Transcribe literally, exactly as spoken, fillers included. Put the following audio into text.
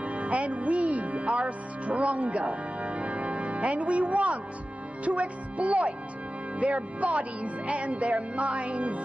And we are stronger. And we want to exploit their bodies and their minds.